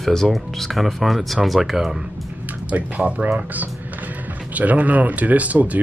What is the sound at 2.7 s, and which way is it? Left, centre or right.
Speech, right.